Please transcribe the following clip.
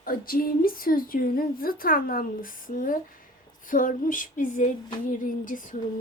Acemi sözcüğünün zıt anlamlısını sormuş bize birinci sorumuz.